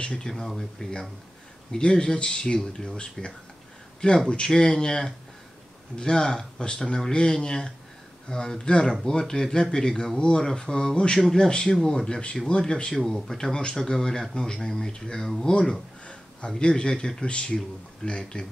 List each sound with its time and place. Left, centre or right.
0.0 s speech: centre